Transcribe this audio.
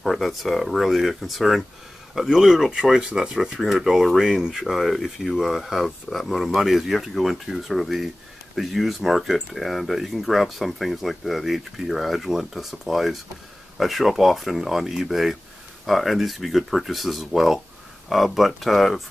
Part, that's rarely a concern. The only real choice in that sort of $300 range, if you have that amount of money, is you have to go into sort of the used market, and you can grab some things like the HP or Agilent supplies. Show up often on eBay, and these can be good purchases as well. But